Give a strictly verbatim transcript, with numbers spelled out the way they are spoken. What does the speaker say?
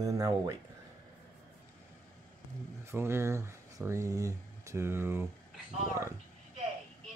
And now we'll wait. Four, three, two, one.